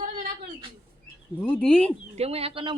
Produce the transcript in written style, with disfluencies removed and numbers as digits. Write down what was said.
দুদিন। তুমি এখনো।